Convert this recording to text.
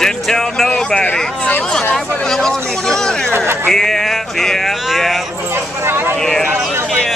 Didn't tell nobody. Yeah.